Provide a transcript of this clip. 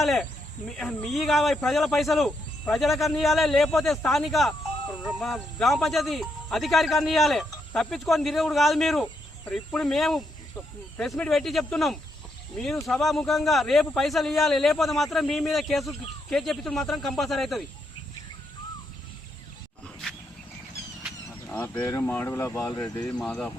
మీ కావాలి ప్రజల పైసలు ప్రజలకు అన్ని ఇవ్వాలి, లేకపోతే స్థానిక గ్రామ పంచాయతీ అధికారికి అన్ని ఇవ్వాలి. తప్పించుకొని తిరుగుడు కాదు మీరు. ఇప్పుడు మేము ప్రెస్ మీట్ పెట్టి చెప్తున్నాం, మీరు సభాముఖంగా రేపు పైసలు ఇవ్వాలి, లేకపోతే మాత్రం మీ మీద కేసు చేపించడం మాత్రం కంపల్సరీ అవుతుంది. నా పేరు మాడుగుల బాలరెడ్డి, మాదాపూర్.